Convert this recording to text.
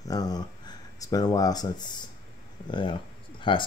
I don't know. It's been a while since, high school.